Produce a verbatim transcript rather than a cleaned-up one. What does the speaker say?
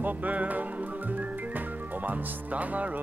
Och bön. Och man stannar.